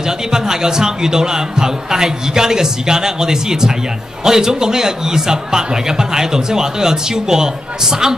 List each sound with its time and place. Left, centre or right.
0.0 s a man's voice: right